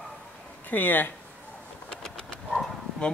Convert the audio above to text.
Quem é?